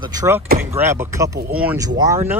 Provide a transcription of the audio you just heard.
The truck and grab a couple orange wire nuts.